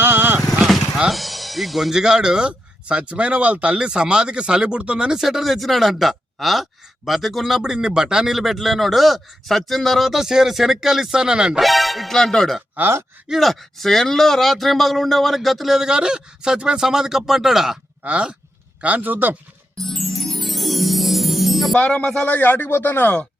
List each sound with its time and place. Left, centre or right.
0.0 s vehicle: right
1.1 s speech: centre; by 3.8 s right
3.8 s a man's voice: centre
7.6 s a man's voice: centre
11.6 s a man's voice: centre
15.9 s speech: centre
18.0 s a man's voice: right
19.8 s music: centre
21.8 s speech: centre
22.3 s speech: left